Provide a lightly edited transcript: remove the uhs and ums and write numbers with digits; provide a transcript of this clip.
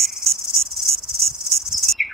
(no speech)